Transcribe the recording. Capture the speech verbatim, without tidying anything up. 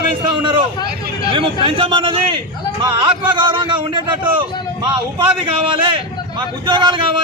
పెంచుతా ఉన్నారు. మేము పెంచమన్నది మా ఆత్మగౌరవంగా ఉండేటట్టు మా ఉపాధి కావాలి, మాకు ఉద్యోగాలు కావాలి.